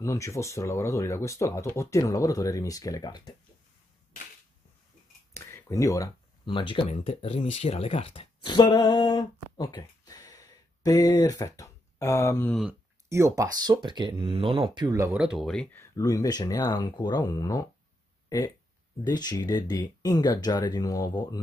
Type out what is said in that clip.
Non ci fossero lavoratori da questo lato, ottiene un lavoratore e rimischia le carte. Quindi ora, magicamente, rimischierà le carte. Ta-da! Ok, perfetto. Io passo perché non ho più lavoratori, lui invece ne ha ancora uno e decide di ingaggiare di nuovo.